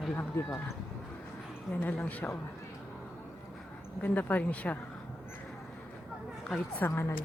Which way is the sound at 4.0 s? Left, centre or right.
Left.